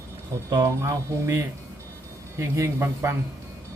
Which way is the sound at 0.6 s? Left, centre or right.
Right.